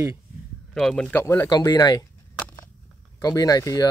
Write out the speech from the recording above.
Rồi mình cộng với lại con bi này. Con bi này thì.